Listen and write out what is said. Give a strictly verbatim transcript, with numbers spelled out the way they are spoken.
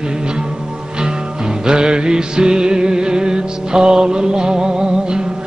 There he sits all alone.